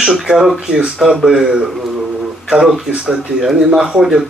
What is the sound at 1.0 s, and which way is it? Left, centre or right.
Speech, centre.